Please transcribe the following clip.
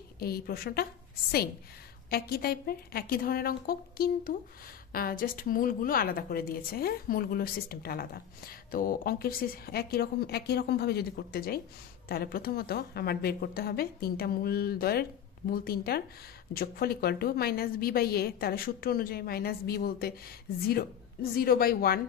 এই প্রশ্নটা সেম, একই টাইপের, একই ধরনের অঙ্ক, কিন্তু জাস্ট মূলগুলো আলাদা করে দিয়েছে। হ্যাঁ, মূলগুলোর সিস্টেমটা আলাদা। তো অঙ্কের একই রকমভাবে যদি করতে যাই, তাহলে প্রথমত আমার বের করতে হবে তিনটা মূলদ্বয়ের মূল তিনটার যোগফল equal to minus b by a। তাহলে সূত্র অনুযায়ী মাইনাস বি বলতে 0, 0 by 1।